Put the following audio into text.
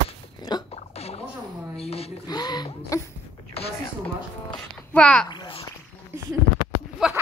Мы можем его прикрыть чем-нибудь? У нас есть рубашка. Wow.